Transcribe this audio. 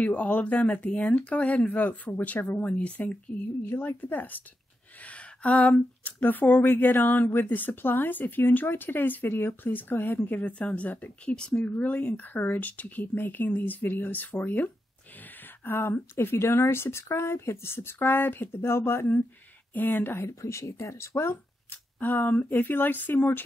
You all of them at the end. Go ahead and vote for whichever one you think you like the best. Before we get on with the supplies, if you enjoyed today's video, please go ahead and give it a thumbs up. It keeps me really encouraged to keep making these videos for you. If you don't already subscribe, hit the subscribe, hit the bell button, and I'd appreciate that as well. If you'd like to see more